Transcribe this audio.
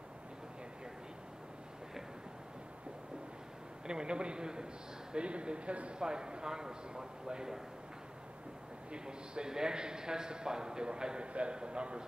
People can't hear me? Okay. Anyway, nobody knew this. They testified in Congress a month later. And people, they actually testified that they were hypothetical numbers.